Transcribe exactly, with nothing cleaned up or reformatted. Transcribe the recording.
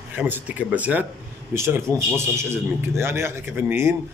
خمس ست كباسات نشتغل فيهم في مصر، مفيش أزيد من كده. يعني إحنا كفنيين.